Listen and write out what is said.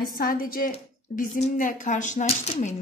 Sadece bizimle karşılaştırmayın.